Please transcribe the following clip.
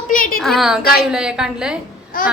हा, गायूला एक आणलंय.